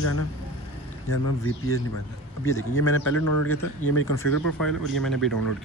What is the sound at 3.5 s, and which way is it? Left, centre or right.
Speech, left.